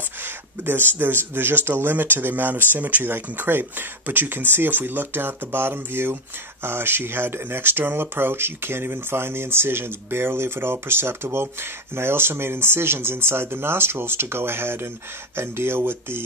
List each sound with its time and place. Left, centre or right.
0.2 s speech: right